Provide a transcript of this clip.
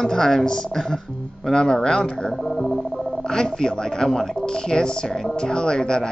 Sometimes when I'm around her, I feel like I want to kiss her and tell her that